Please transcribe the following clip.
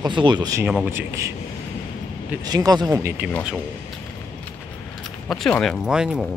すごいぞ、新山口駅。で、新幹線ホームに行ってみましょう。あっちはね、前にも。